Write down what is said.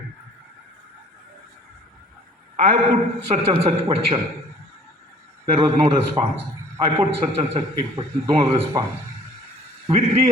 I put such and such question. There was no response. I put such and such thing, but no response. With the